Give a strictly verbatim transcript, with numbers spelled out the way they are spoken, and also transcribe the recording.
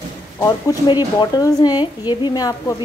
और कुछ मेरी बॉटल्स हैं, ये भी मैं आपको अभी।